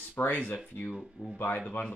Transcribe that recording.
Sprays if you buy the bundle.